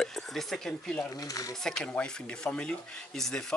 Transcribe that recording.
The second pillar means the second wife in the family is the